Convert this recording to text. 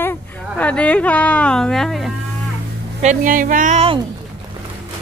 สวัสดีค่ะแม่ เป็นไงบ้าง?